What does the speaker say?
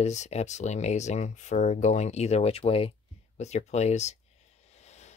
Is absolutely amazing for going either which way with your plays.